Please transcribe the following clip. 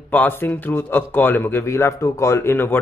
Passing through a column. Okay, we'll have to call in what